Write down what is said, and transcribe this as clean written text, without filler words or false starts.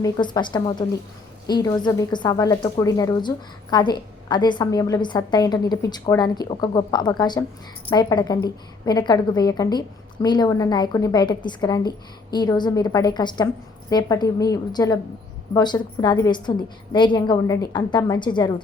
మీకు స్పష్టమవుతుంది. ఈరోజు మీకు సవాళ్లతో కూడిన రోజు కాదే, అదే సమయంలో మీ సత్తా ఏంటో నిరూపించుకోవడానికి ఒక గొప్ప అవకాశం. భయపడకండి, వెనకడుగు వేయకండి. మీలో ఉన్న నాయకుడిని బయటకు తీసుకురండి. ఈరోజు మీరు పడే కష్టం రేపటి మీ ఉజ్వల భవిష్యత్తుకు పునాది వేస్తుంది. ధైర్యంగా ఉండండి, అంతా మంచి జరుగుతుంది.